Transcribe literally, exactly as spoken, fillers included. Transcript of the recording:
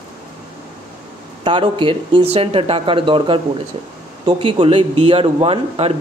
তারকের instant টাকার দরকার পড়েছে, তো কী করলো? এই বিআর ওয়ান আর।